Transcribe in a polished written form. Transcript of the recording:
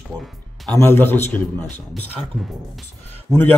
Qolib. Amalda qilish kerak bu narsani. Biz har kuni boryapmiz. Buni.